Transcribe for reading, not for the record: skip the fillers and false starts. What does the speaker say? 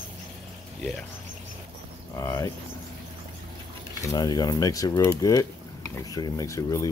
Yeah. All right. So now you're going to mix it real good. Make sure you mix it really